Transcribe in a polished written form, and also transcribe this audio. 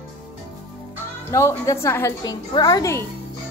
No, that's not helping. Where are they?